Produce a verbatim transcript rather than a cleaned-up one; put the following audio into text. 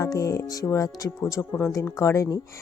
আগে শিবরাত্রি পুজো কোনোদিন করেনি।